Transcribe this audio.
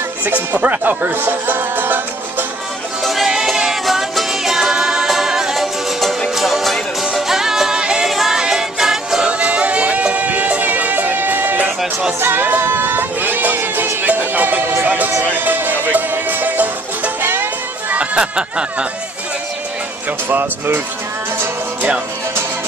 6 more hours. Same size as the Earth. It really puts into perspective how big the sun is. How big? How far it's moved. Yeah.